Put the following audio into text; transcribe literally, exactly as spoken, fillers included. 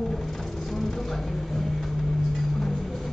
そのどっかにいるね。